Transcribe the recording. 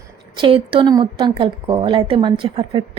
చేత్తోనే మొత్తం కలుపుకోవాలి. అయితే మంచి పర్ఫెక్ట్.